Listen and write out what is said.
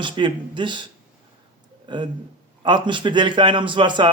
61 diş, 61 delikli aynamız varsa.